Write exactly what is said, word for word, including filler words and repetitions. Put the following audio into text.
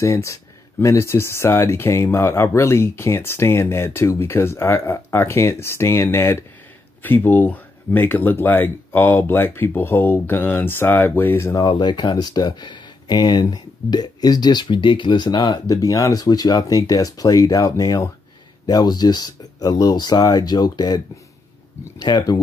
Since Menace to Society came out. I really can't stand that too, because I, I, I can't stand that people make it look like all black people hold guns sideways and all that kind of stuff. And th- it's just ridiculous. And I, to be honest with you, I think that's played out now. That was just a little side joke that happened.